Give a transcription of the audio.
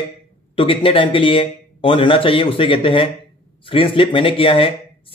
तो कितने टाइम के लिए ऑन रहना चाहिए उसे कहते हैं स्क्रीन स्लीप। मैंने किया है।